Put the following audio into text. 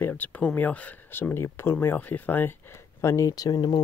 Be able to pull me off. Somebody will pull me off if I need to in the morning.